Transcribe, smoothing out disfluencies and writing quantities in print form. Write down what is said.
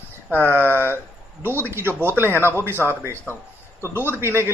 दूध की जो बोतलें हैं ना वो भी साथ बेचता हूँ। तो दूध पीने के